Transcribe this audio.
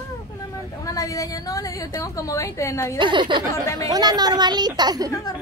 Una navideña no, le digo, tengo como 20 de Navidad. Una normalita.